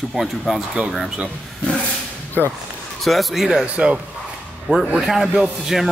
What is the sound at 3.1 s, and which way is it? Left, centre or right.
Speech, centre.